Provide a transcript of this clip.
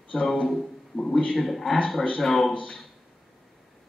So we should ask ourselves,